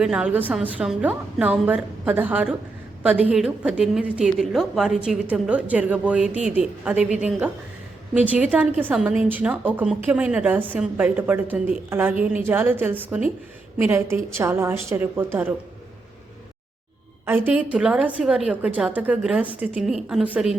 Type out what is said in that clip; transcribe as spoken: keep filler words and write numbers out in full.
నాలుగో సంవత్సరంలో నవంబర్ పదహారు, పదిహేడు, పద్దెనిమిది తేదీల్లో వారి జీవితంలో జరగబోయేది ఇదే. అదేవిధంగా మీ జీవితానికి సంబంధించిన ఒక ముఖ్యమైన రహస్యం బయటపడుతుంది. అలాగే నిజాలు తెలుసుకుని మీరైతే చాలా ఆశ్చర్యపోతారు. అయితే తులారాశి వారి యొక్క జాతక గ్రహస్థితిని అనుసరించి.